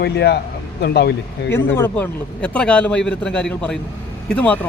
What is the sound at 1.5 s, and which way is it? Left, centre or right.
Speech, centre.